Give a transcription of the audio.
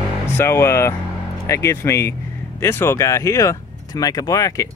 So that gives me this little guy here to make a bracket.